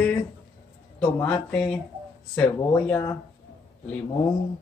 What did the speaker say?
Tomate, cebolla, limón.